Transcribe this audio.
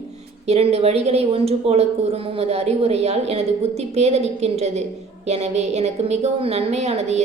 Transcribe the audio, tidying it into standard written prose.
இரண்டு வழிகளை ஒன்று போல கூறும் உமது அறிவுரையால் எனது புத்தி பேதலிக்கின்றது. எனவே எனக்கு மிகவும் நன்மையானது.